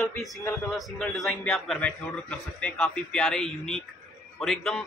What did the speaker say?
Piece, single colour, single design भी आप घर बैठे ऑर्डर कर सकते हैं। काफी प्यारे, यूनिक और एकदम।